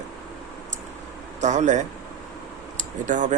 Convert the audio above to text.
তাহলে এটা হবে।